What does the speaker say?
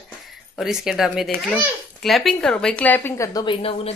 और इसके ड्रामे देख लो। क्लैपिंग करो भाई, क्लैपिंग कर दो भाई। नवू ने।